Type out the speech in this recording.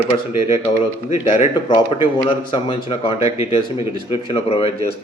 100% area cover అవుతుంది. Direct property ఓనర్కి సంబంధించిన కాంటాక్ట్ డీటెయిల్స్ మీకు డిస్క్రిప్షన్లో ప్రొవైడ్ చేస్తాను.